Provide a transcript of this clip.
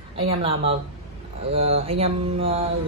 Anh em làm anh em.